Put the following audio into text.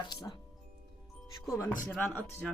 Şu kovanın içine ben atacağım.